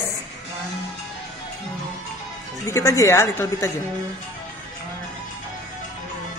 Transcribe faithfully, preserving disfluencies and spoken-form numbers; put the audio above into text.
Sedikit aja ya, little bit aja.